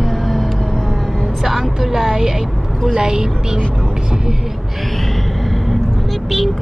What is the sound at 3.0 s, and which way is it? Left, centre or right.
Speech, centre.